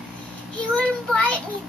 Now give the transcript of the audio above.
He wouldn't bite me.